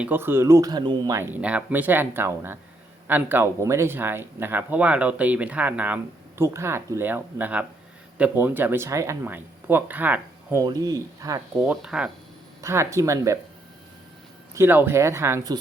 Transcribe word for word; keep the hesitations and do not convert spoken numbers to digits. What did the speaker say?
ก็คือลูกธนูใหม่นะครับ ไม่ใช่อันเก่านะ อันเก่าผมไม่ได้ใช้นะครับ เพราะว่าเราตีเป็นธาตุน้ำทุกธาตุอยู่แล้วนะครับ แต่ผมจะไปใช้อันใหม่ พวกธาตุ Holy ธาตุ Ghost ธาตุธาตุที่มันแบบ ที่เราแพ้ทางสุด